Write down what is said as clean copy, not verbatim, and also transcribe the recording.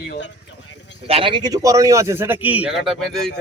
তার আগে কিছু করণীয় আছে, সেটা কি? জায়গাটা বেঁধে।